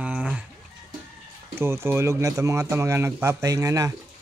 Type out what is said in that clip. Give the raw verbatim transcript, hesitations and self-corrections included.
Tutulog na ito mga to, mga nagpapahinga na.